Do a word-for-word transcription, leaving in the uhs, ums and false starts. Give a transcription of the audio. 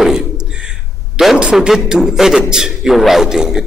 Don't forget to edit your writing.